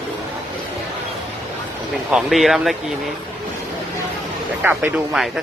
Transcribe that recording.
ผมเป็นของดีแล้วเมื่อกี้นี้ จะกลับไปดูใหม่ถ้า